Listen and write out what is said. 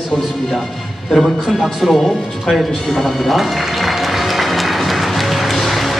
선수입니다. 여러분 큰 박수로 축하해 주시기 바랍니다.